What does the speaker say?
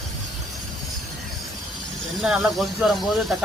எண்ணெய் நல்லா கொதிச்சு வரும்போது தக்காளி.